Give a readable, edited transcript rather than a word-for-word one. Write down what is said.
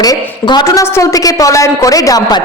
ঘটনাস্থল থেকে পলায়ন করে ডাম্পার।